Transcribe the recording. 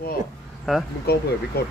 ฮะ มึงก็เผยไปกด